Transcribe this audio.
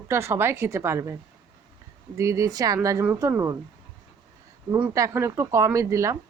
সবাই খেতে পারবে। দিয়ে দিয়েছি আন্দাজ মতো নুন। নুনটা এখন একটু কমই দিলাম।